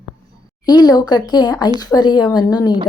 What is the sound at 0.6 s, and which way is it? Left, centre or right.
A woman's voice, left.